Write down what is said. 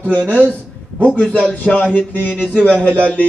Yaptığınız bu güzel şahitliğinizi ve helalliğinizi.